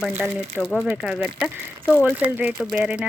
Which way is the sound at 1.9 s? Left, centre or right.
Left.